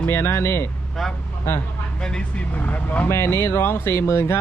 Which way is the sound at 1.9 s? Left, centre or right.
Centre.